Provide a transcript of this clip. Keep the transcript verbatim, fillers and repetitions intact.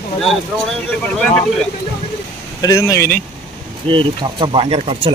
എടി, ഇതെന്നാ മീന്? ഇത് ഒരു കറുത്ത ഭയങ്കര കടിച്ചല.